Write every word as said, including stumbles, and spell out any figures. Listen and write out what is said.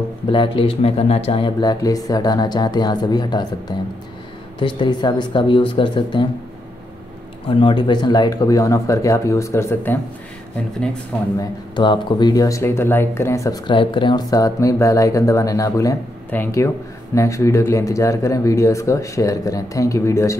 Black list में करना चाहें या ब्लैक लिस्ट से हटाना चाहें तो यहाँ से भी हटा सकते हैं। तो इस तरीके से आप इसका भी यूज़ कर सकते हैं और नोटिफिकेशन लाइट को भी ऑन ऑफ करके आप यूज़ कर सकते हैं इन्फिनिक्स फ़ोन में। तो आपको वीडियो अच्छी लगी तो लाइक करें, सब्सक्राइब करें और साथ में ही बेल आइकन दबाना ना भूलें। Thank you. Next video के लिए इंतज़ार करें, वीडियोस को शेयर करें। Thank you. Video.